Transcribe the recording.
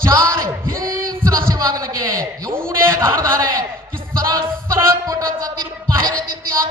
चार हिंस्र असे वाघनखे आहे, एवढे धारदार आहे की सरळ सरळ पोटात जातील, बाहेर येतील ती.